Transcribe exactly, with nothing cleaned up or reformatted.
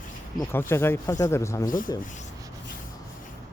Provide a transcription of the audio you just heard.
뭐 각자 자기 팔자대로 사는 건데요.